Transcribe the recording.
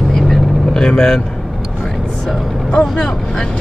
Amen. Amen. All right, so, oh no, undo.